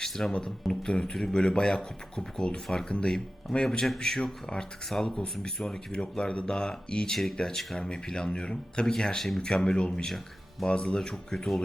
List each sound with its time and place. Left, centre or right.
0.0 s speech: centre